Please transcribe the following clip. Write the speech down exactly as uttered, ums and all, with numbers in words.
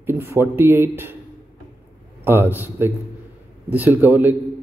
In forty-eight hours, like this will cover like